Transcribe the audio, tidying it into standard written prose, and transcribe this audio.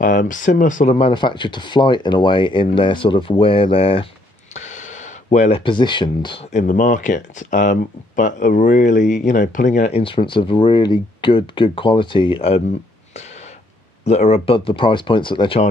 Similar sort of manufacturer to Flight in a way, in their sort of where they're positioned in the market, but are really, you know, putting out instruments of really good quality that are above the price points that they're charging.